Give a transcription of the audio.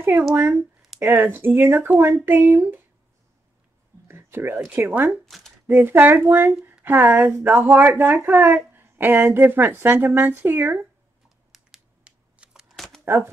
Second one is unicorn themed. It's a really cute one. The third one has the heart die cut and different sentiments here. The